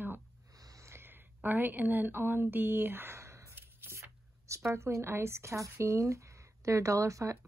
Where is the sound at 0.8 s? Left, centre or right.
Right.